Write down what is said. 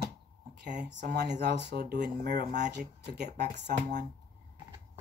Okay, someone is also doing mirror magic to get back someone.